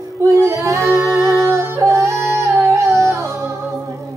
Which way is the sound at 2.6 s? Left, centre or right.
Right.